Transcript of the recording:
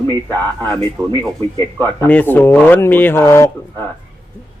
มีสามี0มี6มี7ก็จับ มี คู่ 0มี6 เออ